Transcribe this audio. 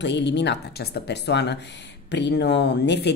Eliminat această persoană prin nefericire.